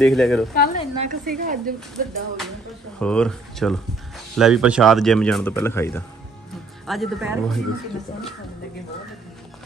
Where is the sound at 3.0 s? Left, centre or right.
Centre.